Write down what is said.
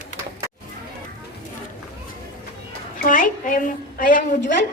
Hi, I am Ujwal.